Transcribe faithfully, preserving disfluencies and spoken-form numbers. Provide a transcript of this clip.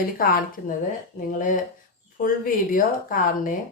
കാണിക്കുന്നത്. നിങ്ങൾ full video കാണണേ.